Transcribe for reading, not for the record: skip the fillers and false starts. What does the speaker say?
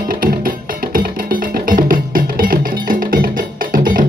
(no speech)